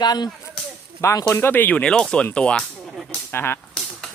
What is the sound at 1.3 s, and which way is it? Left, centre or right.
Speech, left.